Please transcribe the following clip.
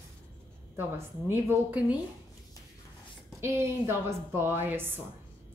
Daar was nie wolke nie en daar was baie son.